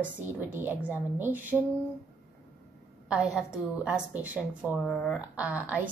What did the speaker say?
Proceed with the examination. I have to ask patient for eye.